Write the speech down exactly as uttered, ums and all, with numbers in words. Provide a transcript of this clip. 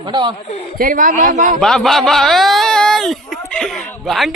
சரி, வா வா வா. வா வா வா, ஏய். வாங்க.